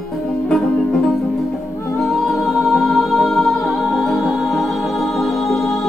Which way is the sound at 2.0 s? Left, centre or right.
Centre.